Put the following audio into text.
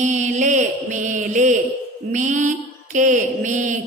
ಮೇಲೆ ಮೇಲೆ, ಮೇಕೆ.